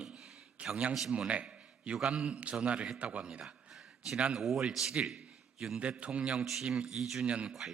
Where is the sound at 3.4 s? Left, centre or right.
Centre.